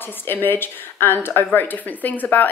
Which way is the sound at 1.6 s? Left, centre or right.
Left.